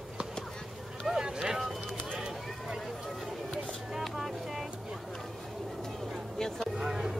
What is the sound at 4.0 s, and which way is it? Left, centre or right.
Music, centre.